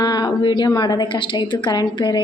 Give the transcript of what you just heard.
Video ಮಾಡೋದೇ ಕಷ್ಟ ಇತ್ತು, ಕರೆಂಟ್ ಬೇರೆ.